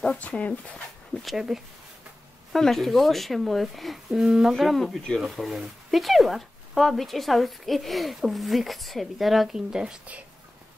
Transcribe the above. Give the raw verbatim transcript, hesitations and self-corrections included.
დავცემთ ბიჭები. რომ ერთი გოგო შემოე, მაგრამ შენ ხო ბიჭი არა ხარ მერე? ბიჭი ვარ. აბა ბიჭისავით კი ვიქცევი და რა გინდა ერთი.